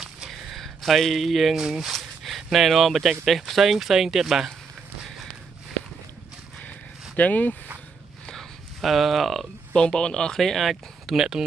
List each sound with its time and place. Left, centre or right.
0.5 s speech: centre
5.0 s walk: centre
7.2 s speech: left
8.3 s a sound: centre
9.8 s speech: centre